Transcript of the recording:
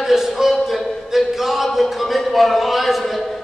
This hope that God will come into our lives and that